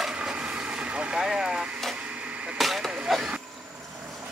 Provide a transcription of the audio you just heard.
Một cái.